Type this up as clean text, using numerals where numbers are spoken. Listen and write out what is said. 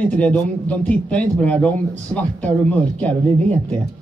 Inte det, de tittar inte på det här, de svartar och mörkar och vi vet det.